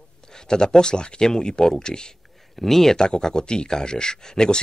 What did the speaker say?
Tada poslah k njemu i poručih: Nije tako kako ti kažeš, nego si